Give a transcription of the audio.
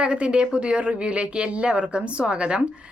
രാഗത്തിന്റെ പുതിയൊരു റിവ്യൂയിലേക്ക് എല്ലാവർക്കും സ്വാഗതം.